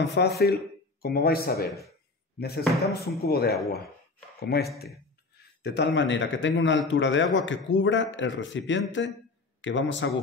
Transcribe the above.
Fácil como vais a ver. Necesitamos un cubo de agua, como este, de tal manera que tenga una altura de agua que cubra el recipiente que vamos a.